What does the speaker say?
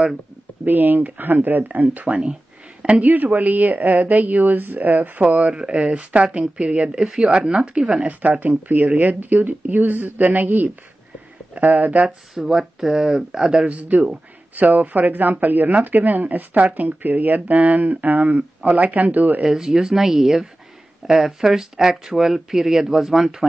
Being 120. And usually they use for starting period. If you are not given a starting period, you use the naive. That's what others do. So, for example, you're not given a starting period, then all I can do is use naive. First actual period was 120.